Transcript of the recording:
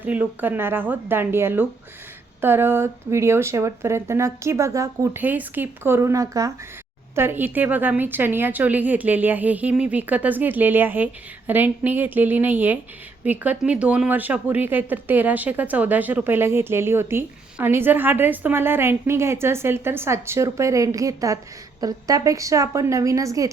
Look करणार आहोत, dandiya look. तर व्हिडिओ शेवटपर्यंत नक्की बघा, कुठेही स्किप करू नका. तर इथे बघा, मी चनिया चोली घेतलेली आहे. ही मी विकतच घेतलेली आहे, रेंटने घेतलेली नाही आहे. विकत मी 2 वर्षापूर्वी काही तर 1300 का 1400 रुपयाला घेतलेली होती. आणि जर हा ड्रेस तुम्हाला रेंटने घ्यायचा असेल तर 700 रुपये रेंट घेतात, तर त्यापेक्षा आपण नवीनच घेतलं.